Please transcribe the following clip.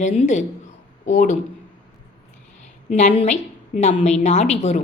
ஓடும். நன்மை நம்மை நாடி வரும்.